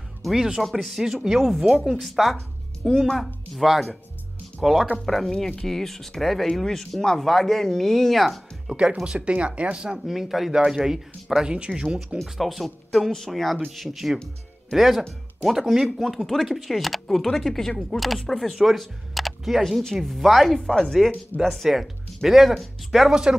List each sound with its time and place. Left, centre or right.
0.2 s speech: centre
1.4 s speech: centre
9.0 s speech: centre
9.9 s speech: centre
12.2 s speech: centre
21.4 s speech: centre
23.0 s speech: centre